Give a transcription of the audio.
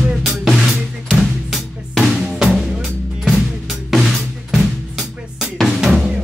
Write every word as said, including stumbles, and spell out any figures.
E dois, e três, e quatro, e cinco, e seis, e sete, oito, e um, e dois, e três, e quatro, e cinco, e seis, e sete,